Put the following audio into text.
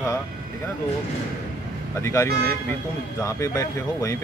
था, ठीक है ना, जो अधिकारियों ने कि तुम जहाँ पे बैठे हो वहीं पे।